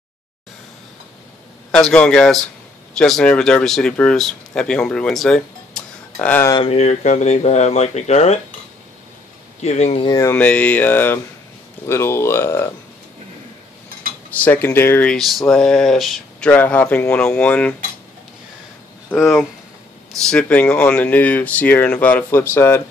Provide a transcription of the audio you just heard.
How's it going, guys? Justin here with Derby City Brews. Happy Homebrew Wednesday. I'm here accompanied by Mike McDermott, giving him a little secondary slash dry hopping 101. So, sipping on the new Sierra Nevada Flipside.